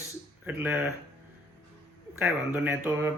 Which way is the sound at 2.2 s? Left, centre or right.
Centre.